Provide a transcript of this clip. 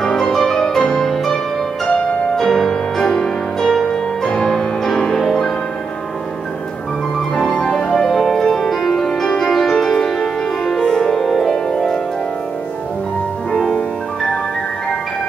(no speech)